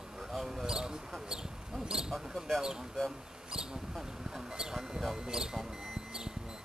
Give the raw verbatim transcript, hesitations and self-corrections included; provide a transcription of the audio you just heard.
I'll, uh, I'll stick with it. I can come down with um, I can come down with Ian if you want.